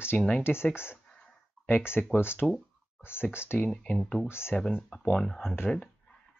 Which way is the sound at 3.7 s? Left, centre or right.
Centre.